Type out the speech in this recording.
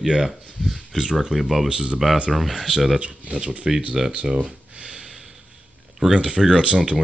Yeah, because directly above us is the bathroom, so that's what feeds that. So we're going to have to figure out something.